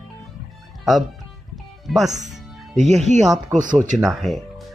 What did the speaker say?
अब बस यही आपको सोचना है।